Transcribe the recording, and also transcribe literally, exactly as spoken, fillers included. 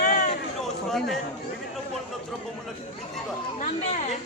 বিভিন্ন অজুহাতে বিভিন্ন পণ্য দ্রব্যমূল্য কিন্তু বৃদ্ধি করে।